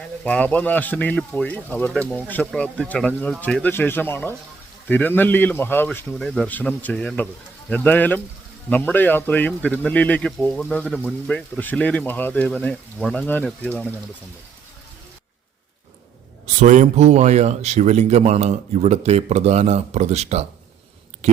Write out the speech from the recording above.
പാപനാശിനിയിൽ പോയി അവരുടെ മോക്ഷപ്രാപ്തി ചടങ്ങുകൾ ചെയ്ത ശേഷമാണ് തിരുനെല്ലിയിൽ മഹാവിഷ്ണുവിനെ ദർശനം ചെയ്യേണ്ടത്. എന്തായാലും നമ്മുടെ യാത്രയും തിരുനെല്ലിയിലേക്ക് പോകുന്നതിന് മുൻപേ തൃശ്ശിലേരി മഹാദേവനെ വണങ്ങാൻ എത്തിയതാണ് ഞങ്ങളുടെ സംഘം. സ്വയംഭൂവായ ശിവലിംഗമാണ് ഇവിടത്തെ പ്രധാന പ്രതിഷ്ഠ.